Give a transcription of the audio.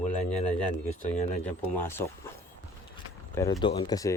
Mula niya na dyan. Gusto niya na dyan pumasok. Pero doon kasi.